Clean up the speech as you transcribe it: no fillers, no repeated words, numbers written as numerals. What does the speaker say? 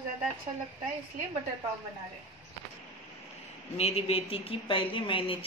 ज़्यादा अच्छा लगता है, इसलिए बटर पाव बना रहे हैं। मेरी बेटी की पहले मैंने।